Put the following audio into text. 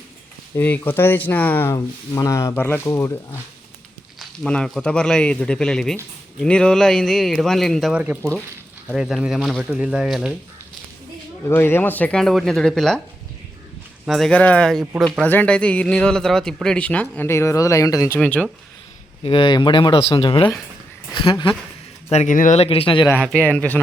ఇవి కొత్తగా తెచ్చిన మన బర్రెలకు, మన కొత్త బర్రెల ఈ దుడ్డే పిల్లలు ఇవి. ఇన్ని రోజులు అయింది ఇడవని లేని ఇంతవరకు ఎప్పుడు. అరే దాని మీద ఏమన్నా పెట్టు, నీళ్ళు తాగేయాలి. ఇగో ఇదేమో సెకండ్ పుట్టిన దుడ్డపిల్ల నా దగ్గర ఇప్పుడు ప్రజెంట్ అయితే. ఇన్ని రోజుల తర్వాత ఇప్పుడు ఇడిచిన, అంటే 20 రోజులు అయి ఉంటుంది ఇంచుమించు. ఇక ఎంబడెంబడి వస్తుంది చూడు. దానికి ఇన్ని రోజులకి ఇడిచిన జర హ్యాపీగా అనిపిస్తుంది.